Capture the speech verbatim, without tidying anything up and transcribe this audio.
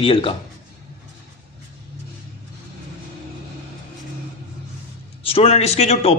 का। स्टूडेंट, इसके जो टॉप।